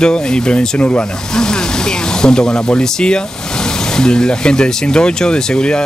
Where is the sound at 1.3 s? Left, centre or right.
Centre.